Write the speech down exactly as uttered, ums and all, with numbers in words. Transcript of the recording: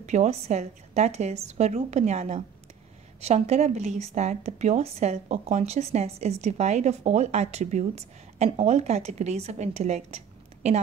Pure self, that is, Swarupa Jnana. Shankara believes that the pure self or consciousness is devoid of all attributes and all categories of intellect. In